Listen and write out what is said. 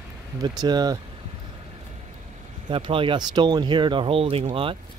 But that probably got stolen here at our holding lot.